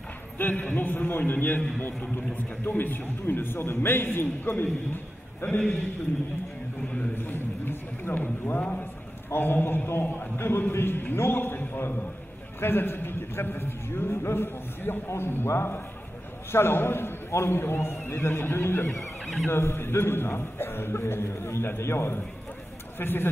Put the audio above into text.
D'être non seulement une nièce du bon Toto Toscato, mais surtout une sœur de Amazing Comedy. Amazing Comedy qui, comme vous l'avez sans doute vu, s'est couvert de gloire en remportant à deux reprises une autre épreuve très atypique et très prestigieuse, le Francire Anjoulois Challenge, en l'occurrence les années 2019 et 2020. Il a d'ailleurs fait ses